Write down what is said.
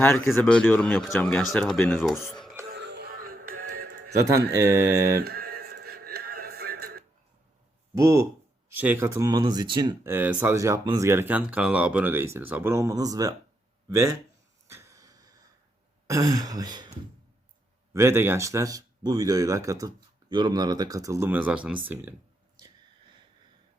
Herkese böyle yorum yapacağım gençler, haberiniz olsun. Zaten bu şeye katılmanız için sadece yapmanız gereken kanala abone değilseniz abone olmanız ve de gençler, bu videoyu like atıp yorumlara da katıldım yazarsanız sevinirim.